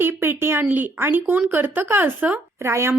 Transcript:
पेटी आणली आणि कोण करतं का असं? राया.